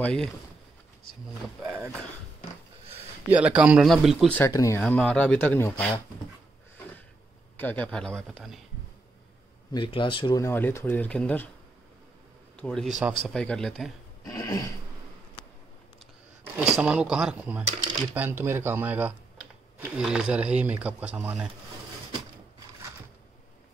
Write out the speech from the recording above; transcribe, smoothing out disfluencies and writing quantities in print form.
आइए सिमरन का बैग। ये वाला कमरा ना बिल्कुल सेट नहीं है हमारा, अभी तक नहीं हो पाया। क्या क्या फैला हुआ है पता नहीं। मेरी क्लास शुरू होने वाली है थोड़ी देर के अंदर, थोड़ी सी साफ़ सफाई कर लेते हैं। इस सामान को कहाँ रखूँ मैं? ये पेन तो मेरे काम आएगा, इरेज़र है, ये मेकअप का सामान है।